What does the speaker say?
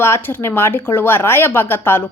ಆಚರಣೆ ಮಾಡಿಕೊಳ್ಳುವ ರಾಯಬಾಗ ತಾಲೂಕು.